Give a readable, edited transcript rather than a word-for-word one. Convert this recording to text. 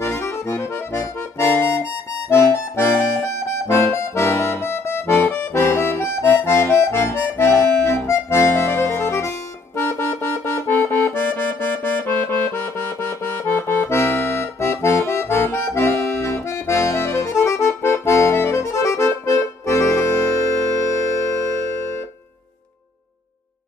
(no speech)